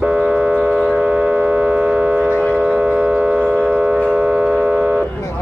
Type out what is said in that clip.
(no speech)